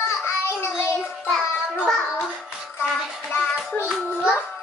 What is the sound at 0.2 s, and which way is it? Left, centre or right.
Child singing, left.